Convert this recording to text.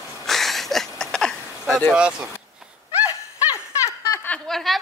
That's awesome. What happened?